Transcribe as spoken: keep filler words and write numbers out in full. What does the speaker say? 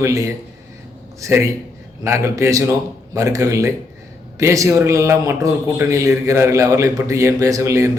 இல்லையே. சரி, நாங்கள் பேசினோம், மறுக்கவில்லை. பேசியவர்களெல்லாம் மற்றொரு கூட்டணியில் இருக்கிறார்கள், அவர்களை பற்றி ஏன் பேசவில்லை என்று.